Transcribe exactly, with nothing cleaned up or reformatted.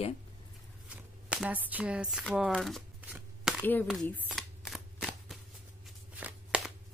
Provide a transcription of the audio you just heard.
Messages for Aries.